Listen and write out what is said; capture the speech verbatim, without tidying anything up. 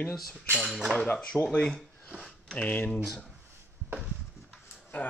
Which I'm going to load up shortly, and